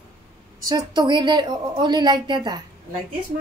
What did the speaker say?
So together, only like that ah? Like this.